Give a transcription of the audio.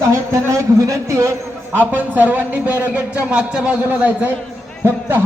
आहेत त्यांना एक विनंती आहे, आपण सर्वांनी बॅरिगेटच्या मागच्या बाजूला जायचंय फक्त.